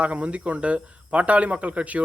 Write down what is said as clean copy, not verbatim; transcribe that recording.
முந்திக்கொண்டு பாட்டாளி மக்கள் கட்சியோடு.